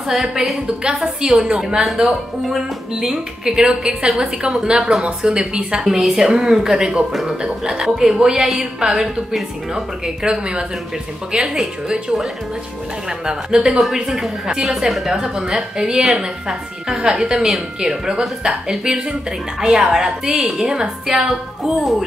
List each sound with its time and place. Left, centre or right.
0.1 s a woman's voice: centre
13.9 s a woman's voice: centre